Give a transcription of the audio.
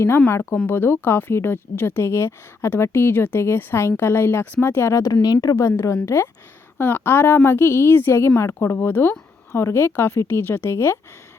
ದಿನ ಮಾಡ್ಕೊಬೋದು. ಕಾಫಿ ಜೊತೆಗೆ ಅಥವಾ ಟೀ ಜೊತೆಗೆ ಸಾಯಂಕಾಲ ಇಲ್ಲ ಅಕಸ್ಮಾತ್ ಯಾರಾದರೂ ನೆಂಟರು ಬಂದರು ಅಂದರೆ ಆರಾಮಾಗಿ ಈಸಿಯಾಗಿ ಮಾಡಿಕೊಡ್ಬೋದು ಅವ್ರಿಗೆ ಕಾಫಿ ಟೀ ಜೊತೆಗೆ.